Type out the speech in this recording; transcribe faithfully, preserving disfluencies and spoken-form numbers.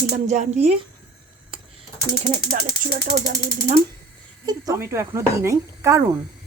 দিলাম জ্বালিয়ে। আমি এখানে ডালের চুলাটাও জ্বালিয়ে দিলাম। টমেটো এখনও দিই নাই, কারণ।